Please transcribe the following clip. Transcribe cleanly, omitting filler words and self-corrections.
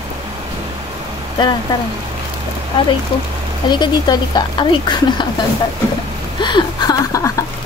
Tara, tara. Aray ko. Halika dito, halika. Aray ko na.